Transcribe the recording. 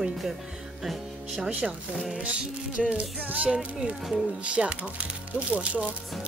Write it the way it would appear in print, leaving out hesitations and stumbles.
一个小小的，就先预估一下哈。如果说。